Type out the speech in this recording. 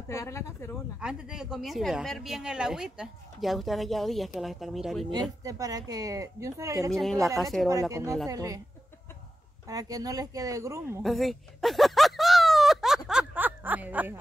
Se agarra la cacerola. Antes de que comience a hervir bien el agüita. Ya ustedes ya días que las están mirando y miren. Para que de un solo que miren la cacerola con el atún. Para que no les quede grumo. Así. Me deja.